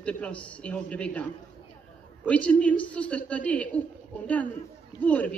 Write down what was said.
Plass i Hovdebygda. Og ikke minst så støtter det opp om den vår.